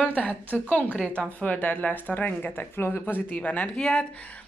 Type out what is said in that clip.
Tehát konkrétan földeld le ezt a rengeteg pozitív energiát.